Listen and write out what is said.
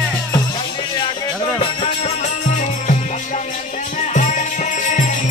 जल्दी आके।